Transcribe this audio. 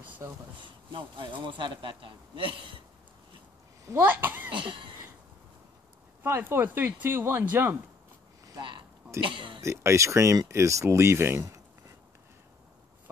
So much. No, I almost had it that time. What? 5, 4, 3, 2, 1, jump. That. The ice cream is leaving.